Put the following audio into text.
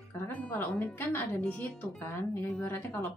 Karena kan kepala unit kan ada di situ kan ya, ibaratnya kalau.